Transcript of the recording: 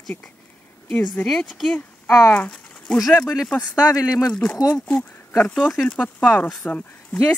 Из редьки, а уже были поставили мы в духовку картофель под парусом.